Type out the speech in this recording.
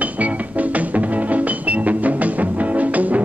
(no speech)